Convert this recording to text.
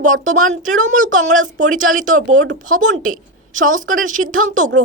বর্তমান তৃণমূল কংগ্রেস পরিচালিত বোর্ড ভবনটি সংস্কারের সিদ্ধান্ত গ্রহণ।